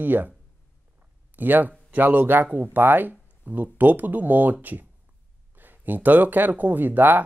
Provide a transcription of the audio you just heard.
Ia dialogar com o Pai no topo do monte. Então eu quero convidar